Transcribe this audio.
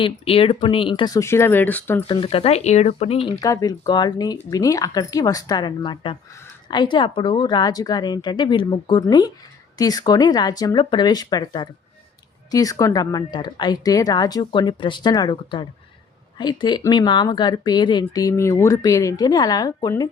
ఏడుపుని ఇంకా సుశీల ఏడుస్తుంటుంది కదా, ఏడుపుని ఇంకా వీళ్ళు గోల్ని విని అక్కడికి వస్తారనమాట. అయితే అప్పుడు రాజుగారు ఏంటంటే వీళ్ళు ముగ్గురిని తీసుకొని రాజ్యంలో ప్రవేశపెడతారు, తీసుకొని రమ్మంటారు. అయితే రాజు కొన్ని ప్రశ్నలు అడుగుతాడు. అయితే మీ మామగారి పేరేంటి, మీ ఊరు పేరేంటి అని అలా కొన్ని.